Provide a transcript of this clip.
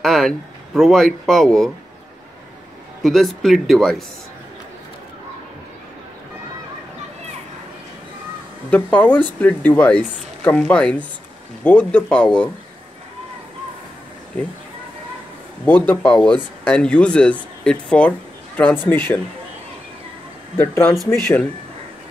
And provide power to the split device. The power split device combines both the powers and uses it for transmission. The transmission